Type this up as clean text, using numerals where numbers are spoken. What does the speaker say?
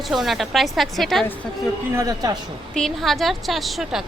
ওড়নাটা প্রাইস থাকছে এটা প্রাইস থাকছে 3400। 3400 টাকা।